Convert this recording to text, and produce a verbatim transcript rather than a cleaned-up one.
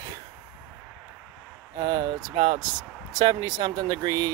Uh, it's about seventy something degrees.